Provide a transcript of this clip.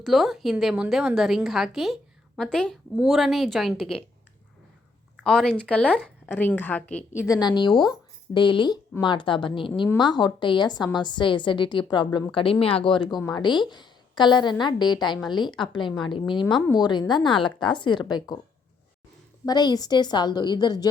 ಸುತ್ತಲೂ ಹಿಂದೆ ಮುಂದೆ ಒಂದು ರಿಂಗ್ ಹಾಕಿ ಮತ್ತು ಮೂರನೇ ಜಾಯಿಂಟಿಗೆ orange colour ring ಹಾಕಿ. ಇದನ್ನು ನೀವು ಡೈಲಿ ಮಾಡ್ತಾ ಬನ್ನಿ. ನಿಮ್ಮ ಹೊಟ್ಟೆಯ ಸಮಸ್ಯೆ, ಎಸಿಡಿಟಿ ಪ್ರಾಬ್ಲಮ್ ಕಡಿಮೆ ಆಗೋವರೆಗೂ ಮಾಡಿ. ಕಲರನ್ನು ಡೇ ಟೈಮಲ್ಲಿ ಅಪ್ಲೈ ಮಾಡಿ. ಮಿನಿಮಮ್ 3ರಿಂದ 4 ತಾಸು ಇರಬೇಕು. ಬರೀ ಇಷ್ಟೇ ಸಾಲದು, ಇದ್ರ.